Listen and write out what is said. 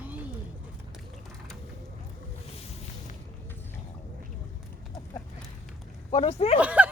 What was it?